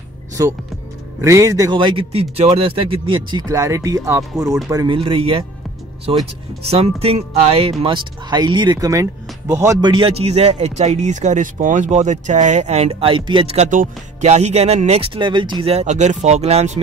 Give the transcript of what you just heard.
सो range देखो भाई कितनी ज़बरदस्त है, कितनी अच्छी क्लैरिटी आपको रोड पर मिल रही है। So it's something I must highly recommend. बहुत बढ़िया चीज़ है। HIDs का रिस्पॉन्स बहुत अच्छा है एंड IPH का तो क्या ही कहना, नेक्स्ट लेवल चीज़ है। अगर फॉग लैम्प्स में।